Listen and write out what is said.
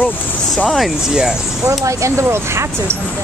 Signs yet. Or like end of the world hats or something.